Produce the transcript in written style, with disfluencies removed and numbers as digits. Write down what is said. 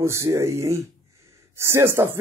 Você aí, hein? Sexta-feira.